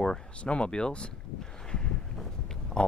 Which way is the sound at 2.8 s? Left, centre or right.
Centre.